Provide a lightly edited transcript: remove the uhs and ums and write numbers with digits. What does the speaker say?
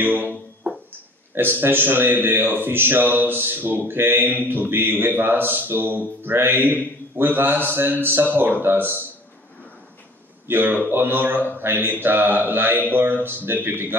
You, especially the officials who came to be with us, to pray with us and support us. Your Honor, Hailita Leibert, Deputy